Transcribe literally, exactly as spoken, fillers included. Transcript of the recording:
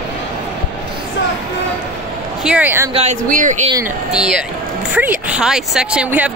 Here I am, guys. We are in the pretty high section. We have